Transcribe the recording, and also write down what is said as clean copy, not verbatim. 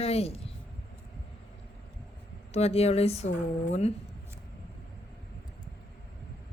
ตัวเดียวเลย0